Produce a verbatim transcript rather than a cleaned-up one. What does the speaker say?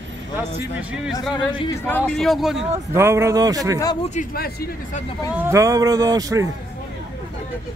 Da si mi živi zdrav, veliki zdrav milion godina. Dobro došli. Da Vučić dvadeset hiljada sad na penziju. Dobro došli.